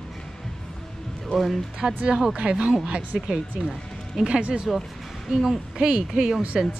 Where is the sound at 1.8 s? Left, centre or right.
Centre.